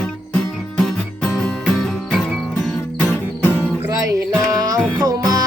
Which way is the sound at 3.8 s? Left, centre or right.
Right.